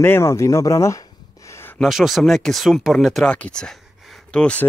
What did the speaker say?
Nemam vinobrana, našao sam neke sumporne trakice. To se